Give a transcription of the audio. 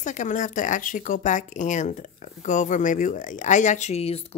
Like I'm gonna have to actually go back and go over. Maybe I actually used